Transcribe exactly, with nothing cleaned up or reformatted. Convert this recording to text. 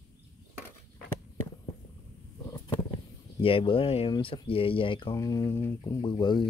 Vài bữa em sắp về vài con cũng bự bự.